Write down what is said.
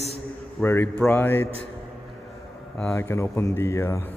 Very bright. I can open the